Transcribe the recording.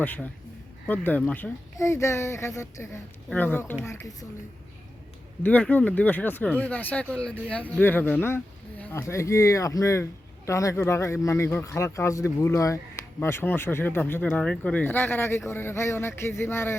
বাসায় কত দেয় মাসে? এই দেয় 1000 টাকা। 1000 রকম আর কি চলে। দুই মাস করেন, দুই মাসে কাজ করেন? দুই বাসায় করলে 2000। 2000 দেয় না? আচ্ছা, এ কি আপনার টানে রাগা, মানে কোনো খারাপ কাজ যদি ভুল হয় বা সমস্যা হয়, সেক্ষেত্রে আপনার সাথে রাগাই করে? রাগারাগি করে রে ভাই, অনেক খিজি মারে।